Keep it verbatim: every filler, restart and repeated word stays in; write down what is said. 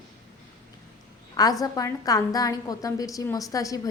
आज आपण कांदा आणि कोथिंबीरची मस्त अशी.